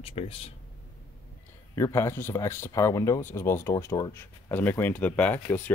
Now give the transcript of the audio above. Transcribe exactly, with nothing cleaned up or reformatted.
Space. Rear passengers have access to power windows as well as door storage. As I make my way into the back, you'll see